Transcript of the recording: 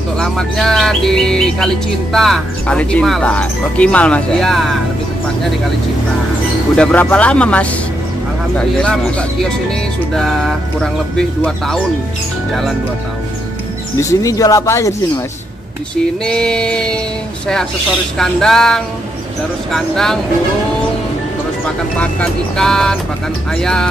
Untuk alamatnya di Kalicinta. Kalicinta, Rokimal Mas ya? Iya, lebih tepatnya di Kalicinta. Udah berapa lama Mas? Alhamdulillah buka kios ini sudah kurang lebih 2 tahun, jalan 2 tahun. Di sini jual apa aja di sini Mas? Di sini saya aksesoris kandang, terus kandang burung, terus pakan-pakan ikan, pakan ayam.